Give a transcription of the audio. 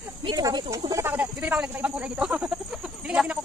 Me too, me too. Bibili pa ako ng iba-ibang kulay dito. Bili natin ako.